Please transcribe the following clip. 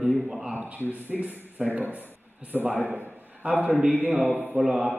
were up to 6 cycles survival. After median of follow-up